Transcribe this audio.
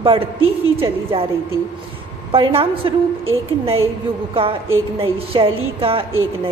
बढ़ती ही चली जा रही थी। परिणाम स्वरूप एक नए युग का, एक नई शैली का, एक नए